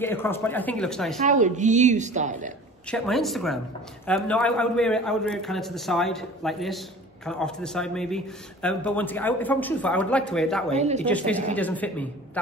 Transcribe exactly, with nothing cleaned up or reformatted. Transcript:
Get a crossbody. I think it looks nice. How would you style it? Check my Instagram. Um, no, I, I would wear it. I would wear it kind of to the side, like this, kind of off to the side maybe. Um, but once again, I, if I'm truthful, I would like to wear it that way. It just physically doesn't fit me. That